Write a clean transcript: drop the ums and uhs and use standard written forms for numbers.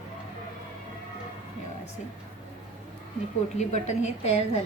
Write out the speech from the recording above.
असे आणि पोटली बटन हे तयार झाले.